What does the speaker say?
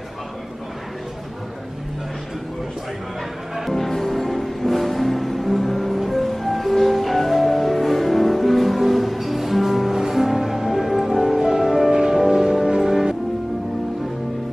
(no speech)